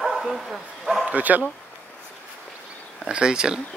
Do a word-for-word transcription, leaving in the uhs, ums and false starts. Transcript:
तो चलो ऐसे ही चलो।